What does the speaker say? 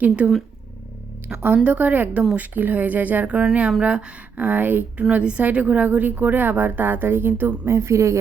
কিন্তু অন্ধকারে একদম মুশকিল হয়ে যায়, যার কারণে আমরা একটু নদীর সাইডে ঘোরাঘুরি করে আবার তাড়াতাড়ি কিন্তু ফিরে।